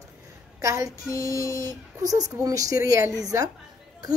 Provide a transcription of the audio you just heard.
Kal ki kusas ku bu misti realiza ku.